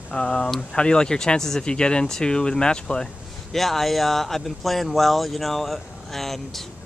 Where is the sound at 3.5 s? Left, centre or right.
Centre.